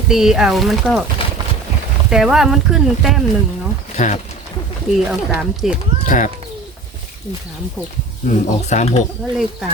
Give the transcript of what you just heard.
ตีเอามันก็ แต่ว่ามันขึ้นแต้มหนึ่งเนาะ ครับ ตีเอา37 ครับ เป็น36 อืมออก36 ก็เลขตา